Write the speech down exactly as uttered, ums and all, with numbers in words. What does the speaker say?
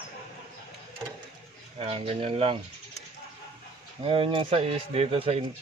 Ayan, ganyan lang. Ngayon yung sais dito sa